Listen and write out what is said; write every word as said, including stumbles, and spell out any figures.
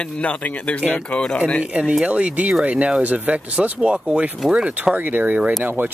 Nothing. There's and, no code on it. and The, and the L E D right now is a vector. So let's walk away from, we're at a target area right now. What